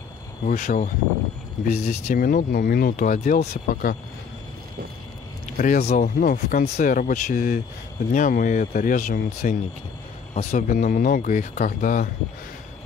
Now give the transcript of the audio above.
Вышел без 10 минут, но минуту оделся пока. Резал. Ну, в конце рабочего дня мы это режем ценники. Особенно много их, когда